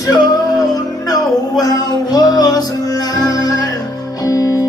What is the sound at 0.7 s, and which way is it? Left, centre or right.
Music, left.